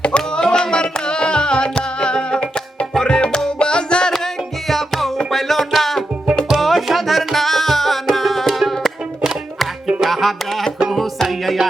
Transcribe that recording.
ও আমার নানা, ওরে বউ বাজারে গিয়া বউ পাইল না, ও সাধার নানা। একটা দেখো সাইয়া।